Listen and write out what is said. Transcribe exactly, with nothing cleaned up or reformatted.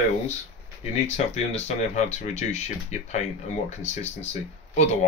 You need to have the understanding of how to reduce your, your paint and what consistency. Otherwise,